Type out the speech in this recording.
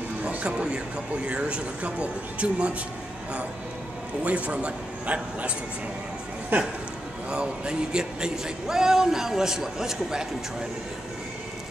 A couple years, and 2 months away from it. That lasted. Well, then you think, well, now let's look. Let's go back and try it again.